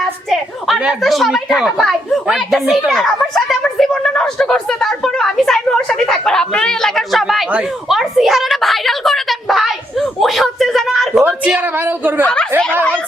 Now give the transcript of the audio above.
আসছে, ওর কাছে এটা একদম মিথ্যা সবাই টাকা কথা। পায়। ও একটা একদম মিথ্যা কথা। সিটার, আমার সাথে আমার জীবনটা নষ্ট করছে। তারপরেও আমি চাইবো ওর সাথে থাকবার। আপনারা এলাকার সবাই ওর চেহারাটা ভাইরাল করে দেন ভাই। ওই হচ্ছে যেন আর তোর চেহারা ভাইরাল করবে। এ ভাই, ওর।